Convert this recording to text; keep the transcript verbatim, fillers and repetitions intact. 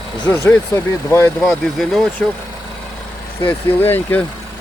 Жужжить собі, два і два дизельочок. Все ціленьке.